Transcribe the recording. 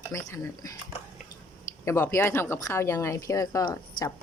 ไม่ถนัด อย่าบอกพี่อ้อยทำกับข้าวยังไง พี่อ้อยก็จับ